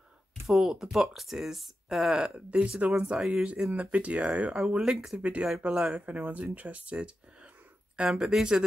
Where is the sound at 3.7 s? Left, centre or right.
Right.